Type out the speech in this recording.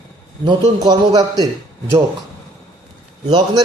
নতুন কর্মব্যাপ্তির যোগ। লগ্নের।